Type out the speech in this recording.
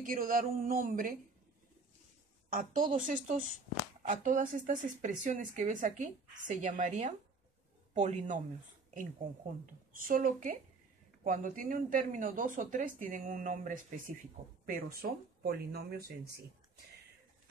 Quiero dar un nombre a todas estas expresiones que ves aquí, se llamarían polinomios en conjunto. Solo que cuando tiene un término 2 o 3 tienen un nombre específico, pero son polinomios en sí.